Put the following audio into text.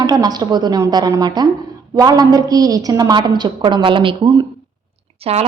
దాంట్లో నష్టపోతూనే ఉంటారనమాట. వాళ్ళందరికీ ఈ చిన్న మాటను చెప్పుకోవడం వల్ల మీకు చాలా.